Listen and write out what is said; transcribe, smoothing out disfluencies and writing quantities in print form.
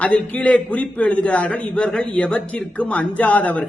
அதில் கீழே குறிப்பு எழுதுகிறார்கள், இவர்கள் எவற்றிற்கும் அஞ்சாதவர்கள்.